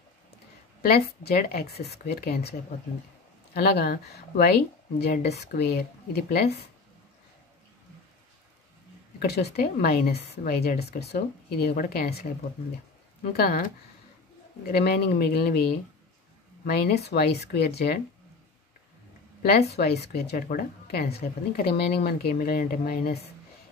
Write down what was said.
Plus z x square cancel అయిపోతుంది. అలాగా Y Z square ఇది ప్లస్, ఇక్కడ చూస్తే minus y z square, so ఇది కూడా క్యాన్సిల్ అయిపోతుంది. ఇంకా రిమైనింగ్ మిగిలినవి minus y square z plus y square z కూడా క్యాన్సిల్ అయిపోతుంది. ఇంకా రిమైనింగ్ మనకి ఏం మిగిలిన అంటే మైనస్.